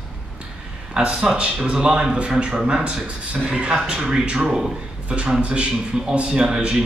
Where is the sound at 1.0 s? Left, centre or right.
Right.